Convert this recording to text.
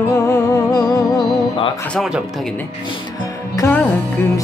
아, 가성을 잘 못하겠네. 가끔.